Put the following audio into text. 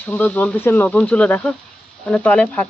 সুন্দর জ্বলতেছে নতুন চুলো দেখো, মানে তলে ফাঁকা।